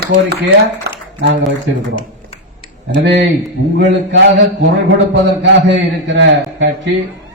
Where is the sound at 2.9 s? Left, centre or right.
Right.